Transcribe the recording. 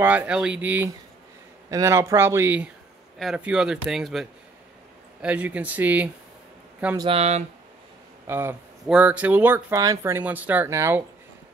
Watt LED, and then I'll probably add a few other things, but as you can see, comes on, works. It will work fine for anyone starting out.